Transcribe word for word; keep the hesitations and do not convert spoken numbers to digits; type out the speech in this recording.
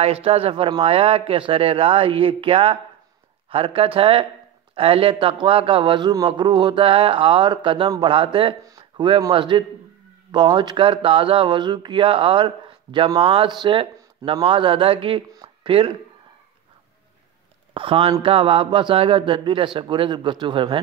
आहिस्ता से फरमाया कि सरे राह ये क्या हरकत है, अहले तकवा का वज़ू मकरूह होता है। और कदम बढ़ाते हुए मस्जिद पहुंचकर ताज़ा वज़ू किया और जमात से नमाज अदा की। फिर खानका वापस आ गए। तदबीर सकूरत गुफ्तगू।